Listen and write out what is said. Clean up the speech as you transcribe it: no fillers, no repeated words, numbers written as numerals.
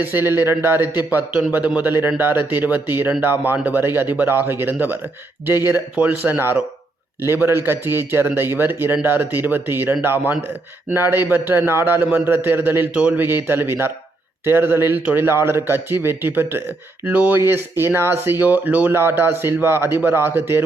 பிரேசிலில் 2019 முதல் 2022ஆம் ஆண்டு வரை அதிபராக இருந்தவர் ஜெயிர் போல்சனாரோ. லிபரல் கட்சியைச் சேர்ந்த இவர் 2022ஆம் ஆண்டு நடைபெற்ற நாடாளுமன்ற தேர்தலில் தோல்வியை தழுவினார். தேர்தலில் தொழிலாளர் கட்சி வெற்றி பெற்று லூயிஸ் இனாசியோ லூலா டா சில்வா அதிபராக தேர்வு.